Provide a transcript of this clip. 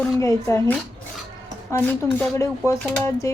करून घ्यायचं आहे. आणि तुमच्याकडे उपवासाला जे